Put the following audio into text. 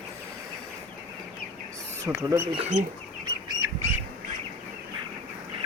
ছোটটা দেখি।